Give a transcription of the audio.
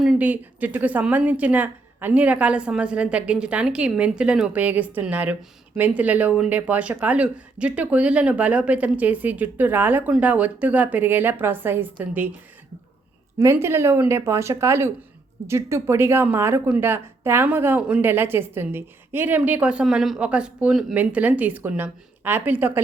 నుండి జుట్టుకు సంబంధించిన అన్ని రకాల సమస్యలను తగ్గించడానికి మెంతులను ఉపయోగిస్తున్నారు. మెంతులలో ఉండే పోషకాలు జుట్టు కుదుళ్లను బలోపేతం చేసి జుట్టు రాలకుండా ఒత్తుగా పెరిగేలా ప్రోత్సహిస్తుంది. మెంతులలో ఉండే పోషకాలు జుట్టు పొడిగా మారకుండా తేమగా ఉండేలా చేస్తుంది. ఈ రెమెడీ కోసం మనం ఒక స్పూన్ మెంతులను తీసుకున్నాం. యాపిల్ తొక్క.